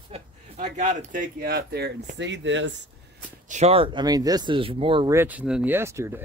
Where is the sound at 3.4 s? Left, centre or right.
Right.